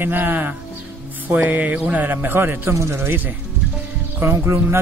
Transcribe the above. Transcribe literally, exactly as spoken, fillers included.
Fue una de las mejores, todo el mundo lo dice. Con un club.